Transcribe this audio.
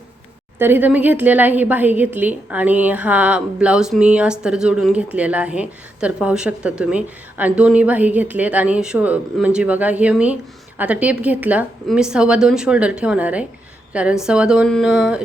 तर इथं मी घेतलेला आहे, ही बाही घेतली आणि हा ब्लाऊज मी अस्तर जोडून घेतलेला आहे. तर पाहू शकता तुम्ही. आणि दोन्ही बाही घेतलेत आणि म्हणजे बघा, हे मी आता टेप घेतला, मी 2.25 शोल्डर ठेवणार आहे, कारण 2.25.